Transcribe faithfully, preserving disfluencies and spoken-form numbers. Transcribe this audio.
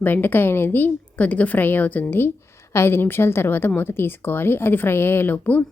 బెండకాయ అనేది కొద్దిగా ఫ్రై అవుతుంది. ఐదు నిమిషాల తర్వాత మూత తీసుకోవాలి. అది ఫ్రై అయ్యేలోపు.